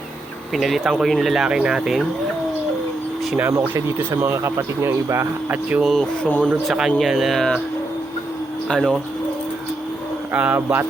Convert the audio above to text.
Pinalitan ko yung lalaki natin. Sinama ko siya dito sa mga kapatid niyang iba at yung sumunod sa kanya na ano, bata.